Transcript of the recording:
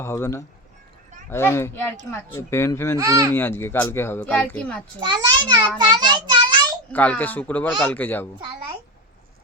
হবে না। আমি ইয়ার কি মারছো? পেমেন্ট ফেমেন্ট তুলে নিয়ে আজকে, কালকে হবে। কালকে। ইয়ার কি মারছো? না, না, যাবো। কালকে শুক্রবার, কালকে যাবো।